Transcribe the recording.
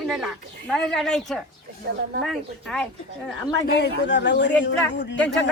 नाही रडायचं. मग काय माझ्या त्यांच्या.